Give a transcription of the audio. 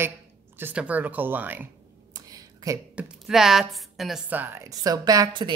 Just a vertical line. Okay, but that's an aside. So back to the